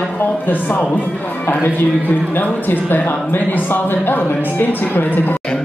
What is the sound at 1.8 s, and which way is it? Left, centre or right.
Speech, left.